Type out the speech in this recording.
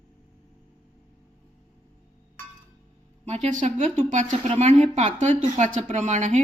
माझ्या सगळं तुपाचं प्रमाण हे पातळ तुपाचं प्रमाण आहे.